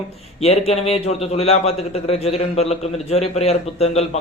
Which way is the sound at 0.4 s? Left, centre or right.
Left.